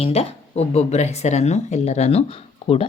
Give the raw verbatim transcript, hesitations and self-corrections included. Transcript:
ಇಂದ ಒಬ್ಬೊಬ್ಬರ ಹೆಸರನ್ನು ಎಲ್ಲರನ್ನು ಕೂಡ.